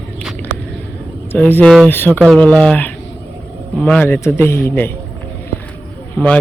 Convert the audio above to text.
তো এই যে সকালবেলা মারে তো দেখি নাই, মা।